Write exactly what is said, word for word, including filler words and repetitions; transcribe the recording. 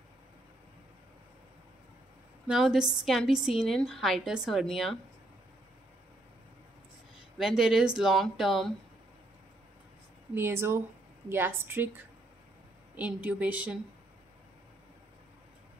Now this can be seen in hiatus hernia when there is long-term nasogastric intubation.